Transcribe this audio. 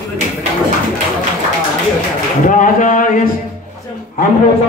र आज यस हाम्रो।